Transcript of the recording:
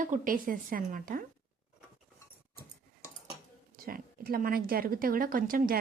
కుట్టేసేస్తాను అనమాట. చూడండి, ఇట్లా మనకు జరిగితే కూడా కొంచెం.